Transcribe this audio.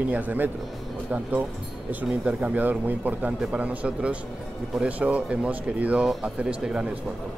Líneas de metro. Por tanto, es un intercambiador muy importante para nosotros y por eso hemos querido hacer este gran esfuerzo.